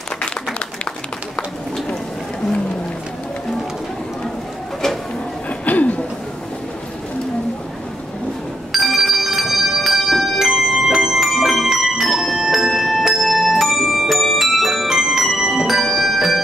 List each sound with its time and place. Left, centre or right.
5.7 s a sound: left
8.7 s bell: centre
14.9 s music: centre